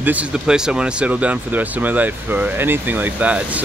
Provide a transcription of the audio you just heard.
This is the place I want to settle down for the rest of my life, or anything like that.